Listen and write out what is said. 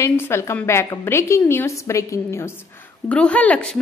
Friends, welcome back. Breaking news, breaking news. Gruhalakshmi.